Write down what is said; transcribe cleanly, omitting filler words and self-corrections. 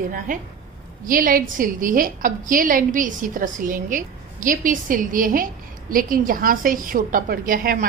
देना है। ये लाइन सिल दी है, अब ये लाइन भी इसी तरह सिलेंगे। ये पीस सिल दिए हैं, लेकिन यहाँ से छोटा पड़ गया है।